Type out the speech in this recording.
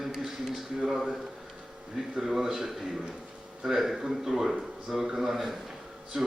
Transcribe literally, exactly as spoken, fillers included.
Ямпільської міської ради Віктора Івановича Півень. Третє. Контроль за виконанням цього.